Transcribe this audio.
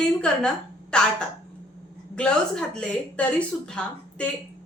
Clean करणं टाळतात. Gloves घातले तरी सुद्धा ते.